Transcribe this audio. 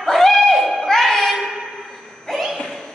Buddy! Orion! Ready?